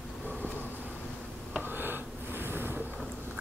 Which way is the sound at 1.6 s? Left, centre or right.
Right.